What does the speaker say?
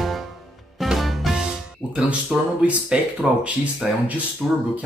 O transtorno do espectro autista é um distúrbio que